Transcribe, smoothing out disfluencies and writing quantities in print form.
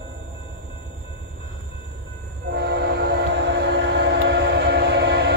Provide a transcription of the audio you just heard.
(no speech)